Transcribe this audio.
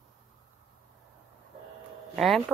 And